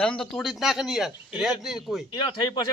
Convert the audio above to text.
તો તોડી જ નાખે ને યાર, રહે જ નહીં કોઈ. એ થઈ પછી.